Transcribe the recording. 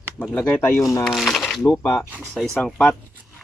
Maglagay tayo ng lupa sa isang pot.